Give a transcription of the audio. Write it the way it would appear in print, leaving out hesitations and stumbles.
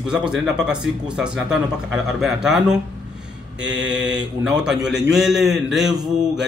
Siku zako zinaenda mpaka siku 35 mpaka 45. Unaota nywele nywele, ndevu.